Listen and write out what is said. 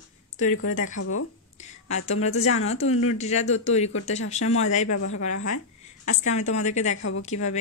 তৈরি করে দেখাবো। আর তোমরা তো জানো তন্দুর রুটিটা তৈরি করতে সবসময় ময়দাই ব্যবহার করা হয়। আজকে আমি তোমাদেরকে দেখাবো কিভাবে।